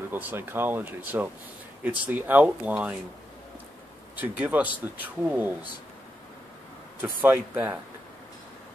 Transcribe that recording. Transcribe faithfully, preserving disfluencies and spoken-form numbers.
Psychology. So it's the outline to give us the tools to fight back.